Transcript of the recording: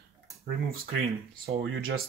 Remove screen. So you just